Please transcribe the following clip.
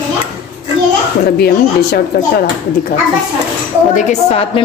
और अभी हम डिश आउट करते हैं और आपको दिखाते हैं। और देखिए साथ में।